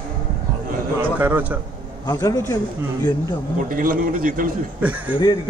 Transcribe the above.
ആൾക്കാരെ വെച്ചാ. ആൾക്കാരുടെ വെച്ചാ എന്റെ അമ്മ. പൊട്ടിക്കണില്ലെന്ന് പറഞ്ഞ് ചീത്ത വിളിച്ചു. തെറിയായിരിക്കും.